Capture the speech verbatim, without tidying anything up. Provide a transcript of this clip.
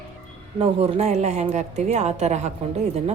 ನಾವು ಹೂರಣ ಎಲ್ಲ ಹೆಂಗೆ ಹಾಕ್ತೀವಿ ಆ ಥರ ಹಾಕ್ಕೊಂಡು ಇದನ್ನು.